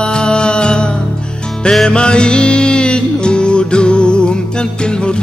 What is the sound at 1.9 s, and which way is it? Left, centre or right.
Music, left.